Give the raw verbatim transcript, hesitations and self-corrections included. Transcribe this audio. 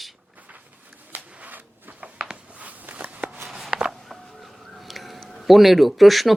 পনেরো প্রশ্ন।